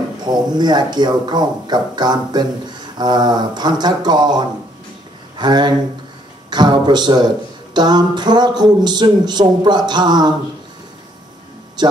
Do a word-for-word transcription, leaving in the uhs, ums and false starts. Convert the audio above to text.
ผมเนี่ยเกี่ยวข้องกับการเป็น พันธกร แห่ง ข่าวประเสริฐตามพระคุณซึ่งทรงประทาน